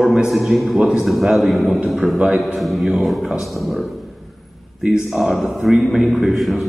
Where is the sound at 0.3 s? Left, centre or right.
Centre.